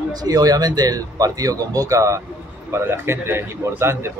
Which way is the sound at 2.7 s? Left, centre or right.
Right.